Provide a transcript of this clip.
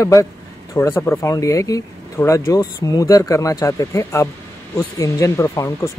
But थोड़ा सा profound ये है कि थोड़ा जो स्मूदर करना चाहते थे, अब उस इंजन प्रोफाउंड को।